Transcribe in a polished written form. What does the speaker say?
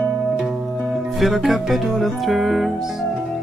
Fill a cup and do not thirst.